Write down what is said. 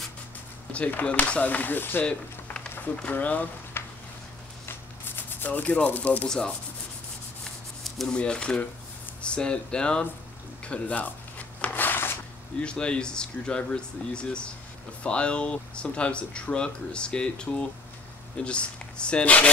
Take the other side of the grip tape, flip it around. That'll get all the bubbles out. Then we have to sand it down and cut it out. Usually I use a screwdriver, it's the easiest. A file, sometimes a truck or a skate tool, and just sand it down.